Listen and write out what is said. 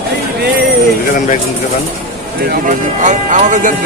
দেখি দেখি। আমাকে।